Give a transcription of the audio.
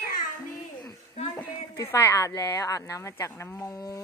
พี่ฝ้ายอาบแล้วอาบน้ำมาจากน้ำมู